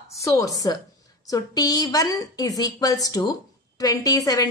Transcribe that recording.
source. So T1 is equals to 27.